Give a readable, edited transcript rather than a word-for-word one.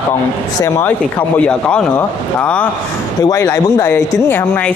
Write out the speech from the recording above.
Còn xe mới thì không bao giờ có nữa. Đó, thì quay lại vấn đề chính ngày hôm nay.